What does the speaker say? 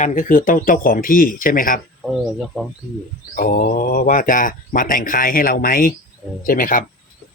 ก็คือเจ้าของที่ใช่ไหมครับ เออเจ้าของที่ อ๋อว่าจะมาแต่งคายให้เราไหม เออ ใช่ไหมครับ